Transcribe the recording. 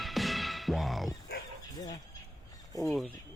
Wow.